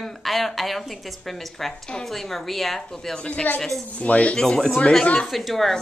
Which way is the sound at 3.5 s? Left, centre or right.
Left.